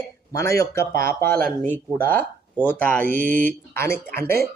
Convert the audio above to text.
మన యొక్క పాపాలన్నీ కూడా పోతాయి అని. అంటే.